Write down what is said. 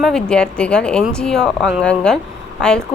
വിദ്യാർത്ഥികൾ, NGO അംഗങ്ങൾ, അയൽക്കൂട്ട.